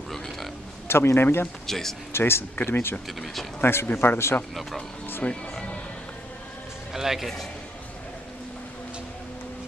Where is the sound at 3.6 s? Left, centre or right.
Left.